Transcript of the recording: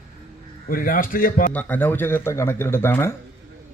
ഒരു രാഷ്ട്രീയ അനൗചിത്യത്വം കണക്കിലെടുത്താണ്.